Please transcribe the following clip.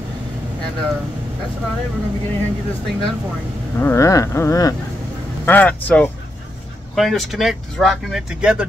And that's about it. We're gonna be getting here and get this thing done for him. All right, all right. All right, so Cleaners Connect is rocking it together.